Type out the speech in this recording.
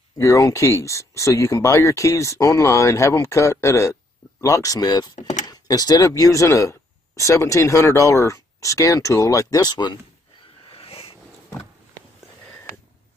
Your own keys. So you can buy your keys online, have them cut at a locksmith. Instead of using a $1,700 scan tool like this one,